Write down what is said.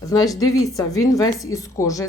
Значить, дивіться, він весь із кожи.